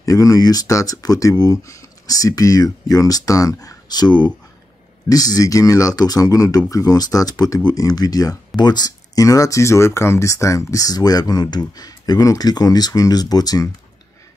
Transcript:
You're going to use Start Portable CPU, you understand? So this is a gaming laptop, so I'm going to double click on Start Portable Nvidia. But in order to use your webcam this time, this is what you're going to do. You're going to click on this Windows button.